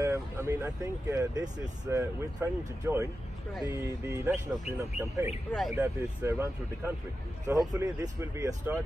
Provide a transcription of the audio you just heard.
I mean, I think this is, we're trying to join the national cleanup campaign that is run through the country. So hopefully this will be a start.